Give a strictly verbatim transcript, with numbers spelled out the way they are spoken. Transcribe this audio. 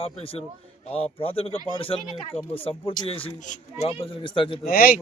ఆపేసారు. ఆ ప్రాథమిక పాఠశాలని కం- సంపూర్తి చేసి గ్రామ ప్రజలకు ఇస్తారని చెప్పి.